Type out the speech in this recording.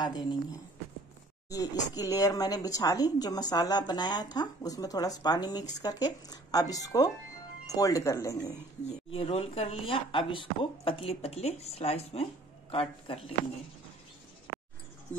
देनी है। ये इसकी लेयर मैंने बिछा ली, जो मसाला बनाया था उसमें थोड़ा सा पानी मिक्स करके अब इसको फोल्ड कर लेंगे। ये रोल कर लिया। अब इसको पतली पतली स्लाइस में काट कर लेंगे।